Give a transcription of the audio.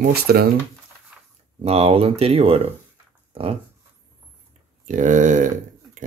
Mostrando na aula anterior, ó, tá? Que é